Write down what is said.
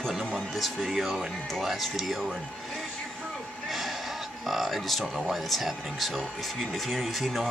Putting them on this video and the last video, and I just don't know why that's happening. So if you know